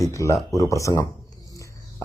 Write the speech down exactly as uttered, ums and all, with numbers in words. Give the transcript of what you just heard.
ഒരു പ്രസംഗം.